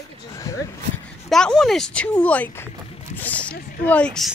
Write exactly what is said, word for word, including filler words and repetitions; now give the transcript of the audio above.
That one is too, like, like.